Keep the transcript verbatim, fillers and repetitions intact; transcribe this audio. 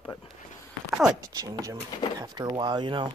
But I like to change them after a while, you know.